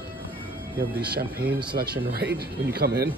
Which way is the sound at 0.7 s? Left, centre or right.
Right.